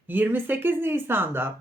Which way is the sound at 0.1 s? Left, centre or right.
Right.